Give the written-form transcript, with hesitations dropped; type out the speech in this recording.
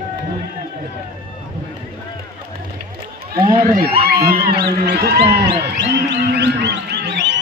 Third right.